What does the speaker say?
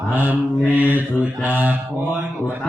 dhammesu cakkhuṃ